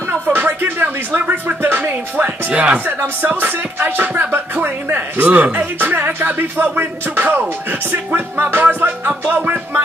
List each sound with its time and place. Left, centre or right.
0.3 s a sound: right
1.2 s speech: right
1.6 s speech: right
2.2 s speech: right
3.0 s speech: right